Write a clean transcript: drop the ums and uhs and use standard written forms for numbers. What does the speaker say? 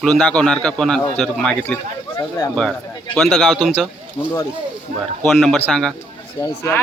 हाकलून दाखवणार का कोणा जर मागितली तर? सगळे. बरं, कोणतं गाव तुमचं? मुंडवाडी. बरं, फोन नंबर सांगा. 86.